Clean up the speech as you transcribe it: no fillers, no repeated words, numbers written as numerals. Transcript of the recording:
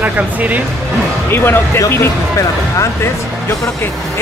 Arkham City. Y bueno, Espérate, antes, yo creo que